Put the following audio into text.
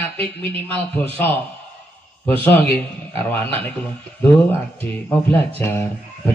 Apik minimal basa. Basa nggih karo anak niku lho. Lho, adik mau belajar.